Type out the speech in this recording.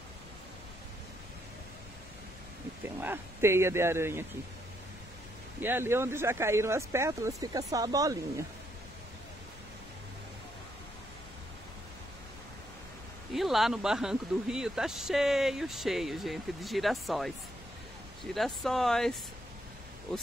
E tem uma teia de aranha aqui. E ali onde já caíram as pétalas, fica só a bolinha. E lá no barranco do rio tá cheio, cheio, gente, de girassóis. Girassóis, os